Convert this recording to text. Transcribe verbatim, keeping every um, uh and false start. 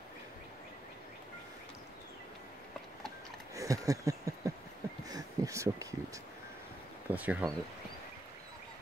You're so cute. Bless your heart.